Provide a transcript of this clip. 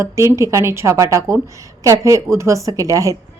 तीन ठिकाणी छापा टाकून कॅफे उद्ध्वस्त केले आहेत.